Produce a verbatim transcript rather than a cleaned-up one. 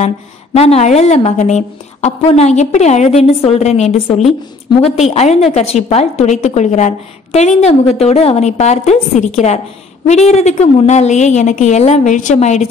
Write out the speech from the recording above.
நான் அழல மகனே. அப்போ நான் எப்படி அழுதேன்னு சொல்றேன் என்று சொல்லி முகத்தை அழுந்த கர்ச்சிப்பால் துடைத்துக் கொள்கிறார். தெளிந்த முகத்தோடு அவனை பார்த்து சிரிக்கிறார். விடியறதுக்கு முன்னாலேயே எனக்கு எல்லாம் வெளிச்சமாயிடுச்சு.